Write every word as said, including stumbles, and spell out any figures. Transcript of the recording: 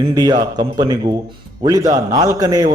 India ಕಂಪನಿಗೂ, ಉಳಿದ ನಾಲ್ಕನೇ.